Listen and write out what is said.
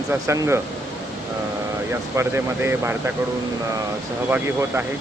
संघ या स्पर्धेमध्ये भारताकडून सहभागी होत आहे.